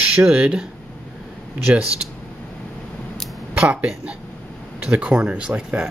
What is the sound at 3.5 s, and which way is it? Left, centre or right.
Speech, centre.